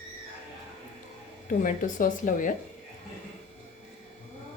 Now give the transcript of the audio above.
Tomato sauce लावूयात.